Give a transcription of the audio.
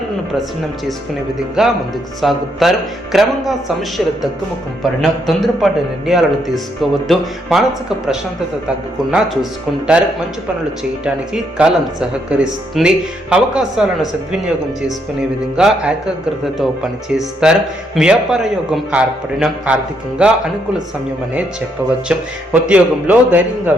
ప్రసన్నం చేసుకునే విధంగా ముందుకు సాగుతారు. క్రమంగా సమస్యలు తగ్గుముఖం పడిన తొందరపాటు నిర్ణయాలను తీసుకోవద్దు. మానసిక ప్రశాంతత తగ్గకుండా చూసుకుంటారు. మంచి పనులు చేయటానికి కాలం సహకరిస్తుంది. అవకాశాలను సద్వినియోగం చేసుకునే విధంగా ఏకాగ్రతతో పనిచేస్తారు. వ్యాపార యోగం ఏర్పడిన ఆర్థికంగా అనుకూల సమయం అనే చెప్పవచ్చు. ఉద్యోగంలో ధైర్యంగా.